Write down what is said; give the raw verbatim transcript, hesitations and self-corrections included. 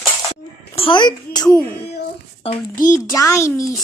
Part two of the dinosaur.